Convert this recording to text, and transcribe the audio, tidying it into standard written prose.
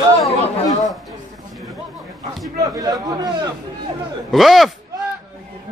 Ref.